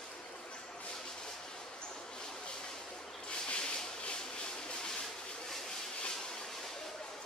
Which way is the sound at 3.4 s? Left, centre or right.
Left.